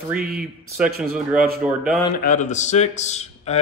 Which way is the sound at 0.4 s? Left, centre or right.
Centre.